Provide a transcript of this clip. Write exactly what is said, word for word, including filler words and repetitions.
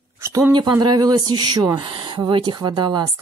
Что мне понравилось еще в этих водолазках?